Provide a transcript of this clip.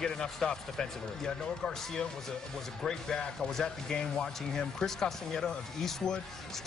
Get enough stops defensively. Yeah, Noah Garcia was a great back. I was at the game watching him. Chris Castaneda of Eastwood.